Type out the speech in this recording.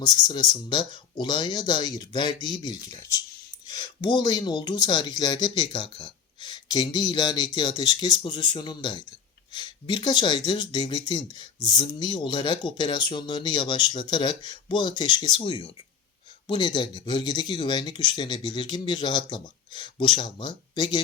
Sırasında olaya dair verdiği bilgiler. Bu olayın olduğu tarihlerde PKK, kendi ilan ettiği ateşkes pozisyonundaydı. Birkaç aydır devletin zımni olarak operasyonlarını yavaşlatarak bu ateşkese uyuyordu. Bu nedenle bölgedeki güvenlik güçlerine belirgin bir rahatlama, boşalma ve